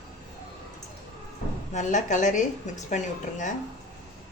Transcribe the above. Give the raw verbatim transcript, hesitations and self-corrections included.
நல்லா கலரி மிக்ஸ் பண்ணி விட்ருங்க.